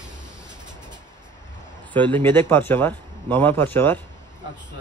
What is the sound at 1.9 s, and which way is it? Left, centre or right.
Speech, centre.